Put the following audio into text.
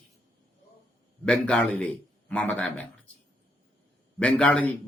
ബംഗാളിലെ മമതാ ബാനർജി. ബംഗാളിൽ.